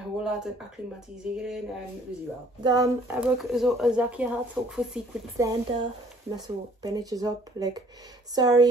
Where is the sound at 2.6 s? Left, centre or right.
Centre.